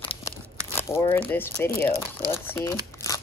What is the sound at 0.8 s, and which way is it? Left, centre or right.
Crumpling, centre.